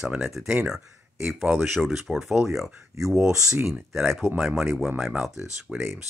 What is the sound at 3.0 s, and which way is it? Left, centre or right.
Speech, right.